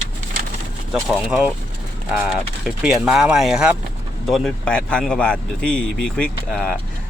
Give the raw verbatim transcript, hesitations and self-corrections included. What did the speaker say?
เจ้าของเขา อ่าไปเปลี่ยนมาใหม่ครับ โดนไปแปดพันกว่าบาทอยู่ที่ B Quick อ่า